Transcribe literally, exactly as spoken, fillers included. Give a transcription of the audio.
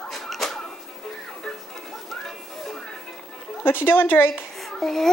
What you doing, Drake?